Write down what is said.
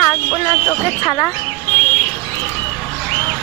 থাকবো না তোকে ছাড়া।